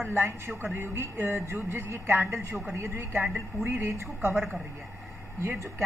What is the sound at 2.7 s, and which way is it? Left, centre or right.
A woman's voice, right.